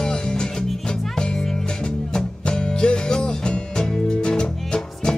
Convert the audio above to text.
Και δυο.